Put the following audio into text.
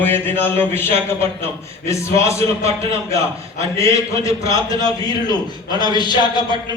దినాల్లో విశాఖపట్నం విశ్వాసుల పట్టణంగా అనేక మంది ప్రార్థనా వీరులు మన విశాఖపట్నం.